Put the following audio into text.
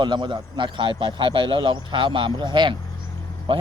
แล้วมันจะนาคายไปคายไปแล้วเราเช้ามามันก็แห้ง